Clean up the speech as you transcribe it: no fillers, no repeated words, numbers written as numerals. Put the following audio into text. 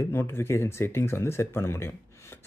Notification settings வந்து set பண்ண முடியும்.